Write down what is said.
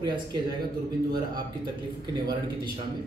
प्रयास किया जाएगा दूरबीन द्वारा आपकी तकलीफों के निवारण की दिशा में।